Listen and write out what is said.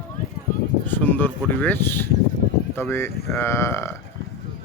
সুন্দর পরিবেশ, তবে।